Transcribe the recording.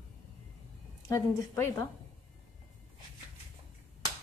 غادي نضيف بيضة.